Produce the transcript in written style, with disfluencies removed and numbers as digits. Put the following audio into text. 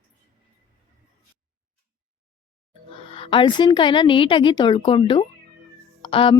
ಹಳಸಿನಕಾಯಿನ ನೀಟಾಗಿ ತೊಳ್ಕೊಂಡು.